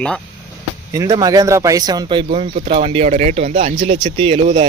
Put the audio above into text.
இந்த மகேந்திரா 575 பூமிபுத்ரா வண்டியோட ரேட் வந்து 5,70,000.